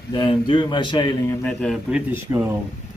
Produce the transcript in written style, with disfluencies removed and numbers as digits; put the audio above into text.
Then during my sailing I met a British girl.